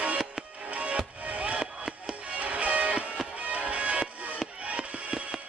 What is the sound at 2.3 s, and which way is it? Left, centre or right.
Music, right.